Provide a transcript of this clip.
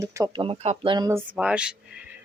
Toplama kaplarımız var.